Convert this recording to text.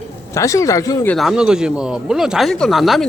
자식을 잘 키우는 게 남는 거지 뭐. 물론 자식도 남남이.